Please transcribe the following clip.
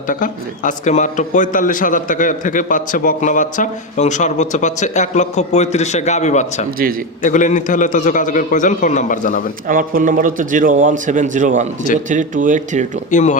টাকা। আজকে মাত্র 45,000 টাকা থেকে পাচ্ছে বকনা বাচ্চা এবং সর্বোচ্চ পাচ্ছে 1,35,000 গাভী বাচ্চা। জি জি। এগুলো নিতে হলে তো যোগাযোগের প্রয়োজন, ফোন নাম্বার জানাবেন। আমার ফোন নাম্বার হচ্ছে 01701032832। ইমো।